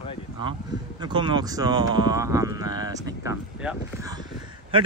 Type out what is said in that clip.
Ja. Nu kommer också han snickaren. Ja.